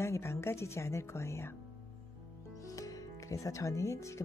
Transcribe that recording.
모양이 망가지지 않을 거예요. 그래서 저는 지금